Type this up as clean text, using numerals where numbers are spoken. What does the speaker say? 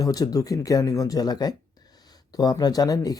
হচ্ছে দক্ষিণ কেরানীগঞ্জ এলাকায়। তো আপনারা জানেন।